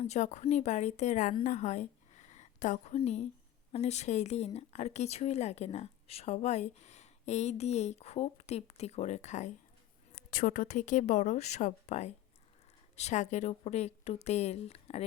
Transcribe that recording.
যখনই বাড়িতে রান্না হয় তখনই মানে সেই দিন আর কিছুই লাগে না, সবাই এই দিয়েই খুব তৃপ্তি করে খায়, ছোট থেকে বড় সবাই। শাকের ওপরে একটু তেল আর।